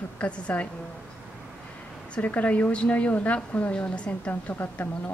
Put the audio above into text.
復活剤、それから楊枝のようなこのような先端の尖ったもの。